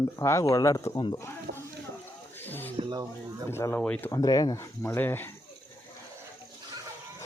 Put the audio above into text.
ಆಗ ಒಳ್ಳಾಡ್ತು ಒಂದು. ಇಲ್ಲೆಲ್ಲ ಹೋಯ್ತು ಅಂದರೆ ಮಳೆ.